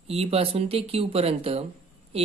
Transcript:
ई पासून ते क्यू पर्यंत.